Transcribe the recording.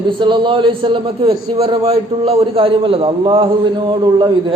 നബി സല്ലല്ലാഹു അലൈഹി വസല്ലമക്ക് വ്യക്തിപരമായിട്ടുള്ള ഒരു കാര്യമല്ല, അള്ളാഹുവിനോടുള്ള.